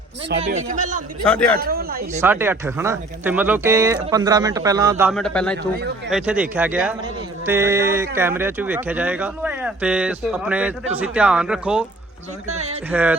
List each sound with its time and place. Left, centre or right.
0.4 s a man's voice: right
1.2 s speech: centre
1.5 s speech: right
2.2 s speech: centre
5.1 s speech: centre
12.5 s speech: right
12.9 s speech: centre